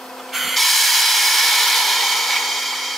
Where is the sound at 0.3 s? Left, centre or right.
Centre.